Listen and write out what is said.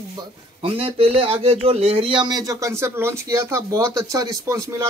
हमने पहले आगे जो लहरिया में जो कंसेप्ट लॉन्च किया था, बहुत अच्छा रिस्पॉन्स मिला।